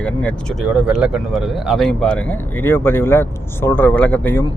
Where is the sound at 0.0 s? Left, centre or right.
Centre.